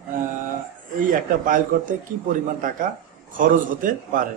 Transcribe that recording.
এই একটা পাইল করতে কি পরিমাণ টাকা খরচ হতে পারে।